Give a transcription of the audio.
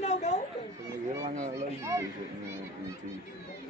Er hele lange loodjes in zitten in het team.